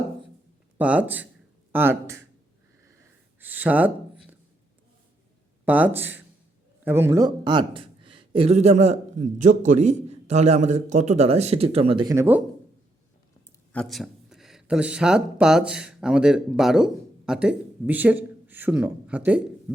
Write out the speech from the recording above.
5 8, 7 5 এবং হলো 8, এগুলো যদি আমরা যোগ করি তাহলে আমাদের কত দাঁড়ায় সেটি একটু আমরা দেখে নেব। আচ্ছা, তাহলে 7 5 আমাদের 12, 8 20-এর 0, হাতে।